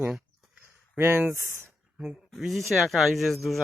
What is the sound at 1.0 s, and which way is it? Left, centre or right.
Speech, right.